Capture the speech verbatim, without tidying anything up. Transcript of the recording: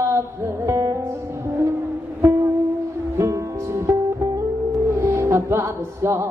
Above the song.